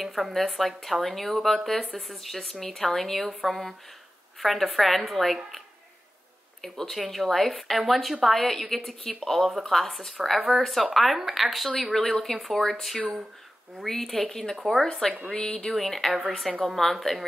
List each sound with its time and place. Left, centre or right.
0.0 s speech: centre
6.6 s speech: centre
13.8 s speech: centre
15.4 s a woman's voice: centre